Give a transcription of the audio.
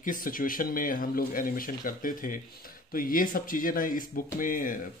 किस सिचुएशन में हम लोग एनिमेशन करते थे। तो ये सब चीज़ें ना इस बुक में।